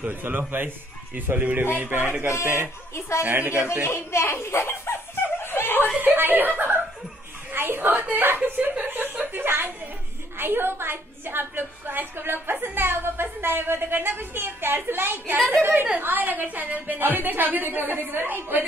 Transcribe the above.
तो चलो गाइस इस वाली वीडियो को यहीं पे एंड करते हैं। इस वाली वीडियो को यहीं पे and. I hope आज आप लोग को आज का ब्लॉग पसंद आया होगा। पसंद आया होगा तो करना कुछ नहीं है, प्यार से लाइक, प्यार से कमेंट, और अगर चैनल पे नए अभी देखना, अभी देखना, अभी देखना।